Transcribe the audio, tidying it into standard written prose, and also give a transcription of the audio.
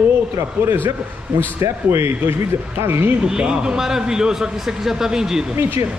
Outra, por exemplo, um Stepway 2019. Tá lindo o carro. Lindo, maravilhoso, só que isso aqui já tá vendido. Mentira.